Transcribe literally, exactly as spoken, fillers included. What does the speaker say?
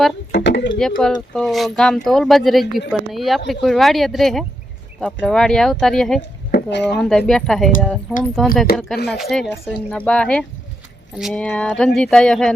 જેપર તો ગામ તો ઓલ બાજુ રહી ગયું, પણ એ આપણી કોઈ વાડિયા જ રહે. તો આપણે વાડિયા આવતા રહ્યા હે, તો હંધાઈ બેઠા હે. હું તો હંધાઈ ઘર ઘરના છે. અશ્વિનના બા હે અને રંજીત આવ્યો હે.